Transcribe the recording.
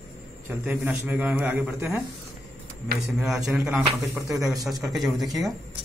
चलते हैं, बिना समय गंवाए हुए आगे बढ़ते हैं। मेरा चैनल का नाम पंकज प्रतियोगिता, सर्च करके जरूर देखिएगा।